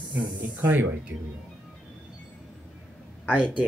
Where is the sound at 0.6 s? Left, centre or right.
Right.